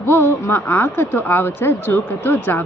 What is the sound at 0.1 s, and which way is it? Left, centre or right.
Speech, left.